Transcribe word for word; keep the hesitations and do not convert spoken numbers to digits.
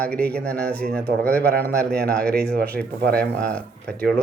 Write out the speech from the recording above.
ആഗ്രഹിക്കുന്നത് എന്നാന്ന് വെച്ച് കഴിഞ്ഞാൽ, തുടക്കത്തിൽ പറയണമെന്നായിരുന്നു ഞാൻ ആഗ്രഹിച്ചത്, പക്ഷേ ഇപ്പോൾ പറയാൻ പറ്റുള്ളൂ.